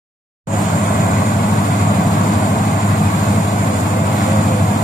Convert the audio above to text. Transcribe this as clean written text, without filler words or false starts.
(no speech)